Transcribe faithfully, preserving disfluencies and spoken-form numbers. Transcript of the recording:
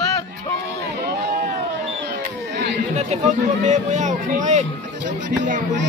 Ina tefaudu me mo ya'o, soae.